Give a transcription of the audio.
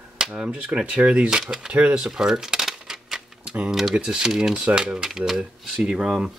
I'm just going to tear this apart, and you'll get to see the inside of the cdrom.